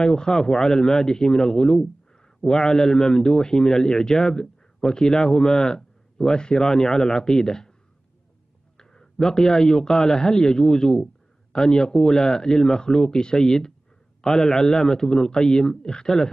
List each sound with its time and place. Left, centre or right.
0.0 s a man's voice: left
6.6 s a man's voice: centre
9.3 s a man's voice: centre